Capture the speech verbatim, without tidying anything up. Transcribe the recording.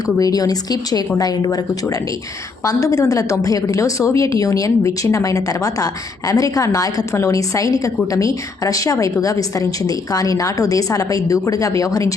వీడియోని స్కిప్ చేయకుండా ఎండ్ వరకు చూడండి. పంతొమ్మిది వందల తొంభై ఒకటిలో సోవియట్ యూనియన్ విచ్ఛిన్నమైన తర్వాత అమెరికా నాయకత్వంలోని సైనిక కూటమి రష్యా వైపుగా విస్తరించింది. కానీ నాటో దేశాలపై దూకుడుగా వ్యవహరించిన.